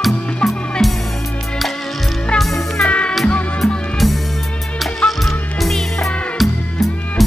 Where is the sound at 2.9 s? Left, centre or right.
Left.